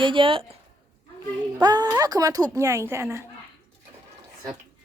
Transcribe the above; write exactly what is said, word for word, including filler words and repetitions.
เยอะๆป้าคือมาถูบใหญ่แท้อะนะ ครับ.